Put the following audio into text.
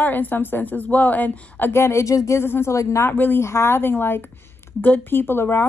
In some sense as well. And again, it just gives a sense of like not really having like good people around.